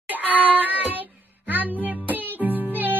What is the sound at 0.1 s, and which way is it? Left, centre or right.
Child singing, right.